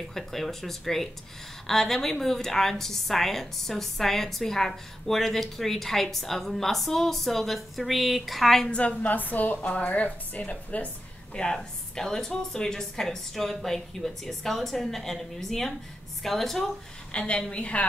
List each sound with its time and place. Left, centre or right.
0.1 s a woman's voice: centre
8.6 s speech: left
9.0 s speech: left
11.5 s a woman's voice: centre
17.1 s speech: centre